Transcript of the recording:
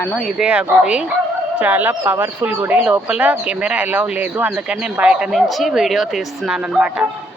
ఇదే ఆ గుడి, చాలా పవర్ఫుల్ గుడి. లోపల కెమెరా అలౌ లేదు, అందుకని నేను బయట నుంచి వీడియో తీస్తున్నాను అనమాట.